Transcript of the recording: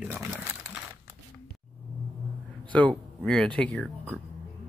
It on there. So you're going to take your